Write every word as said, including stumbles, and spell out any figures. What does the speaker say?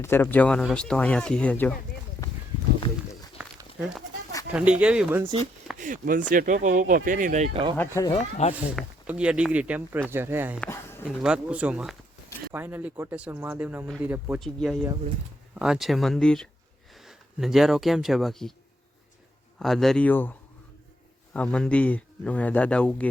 તરફ જવાનો રસ્તો અહીંયાથી છે જો. હે? ઠંડી કેવી બંસી? બંસી ટોપો બોપો પહેરી નાખ્યા હો. અગિયાર ડિગ્રી ટેમ્પરેચર હે અહીંયા, એની વાત પૂછોમાં. ફાઇનલી કોટેશ્વર મહાદેવના મંદિરે પહોંચી ગયા છીએ આપણે. આ છે મંદિર. નજારો કેમ છે બાકી? આ દરિયો, આ મંદિર, ને દાદા ઉગે.